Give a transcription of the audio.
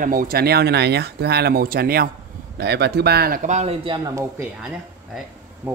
Là màu Chanel như này nhá. Thứ hai là màu Chanel. Đấy, và thứ ba là các bác lên cho em là màu kẻ nhá. Đấy, màu.